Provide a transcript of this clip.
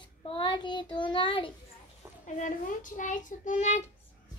Pole do nariz. Agora vamos tirar isso do nariz.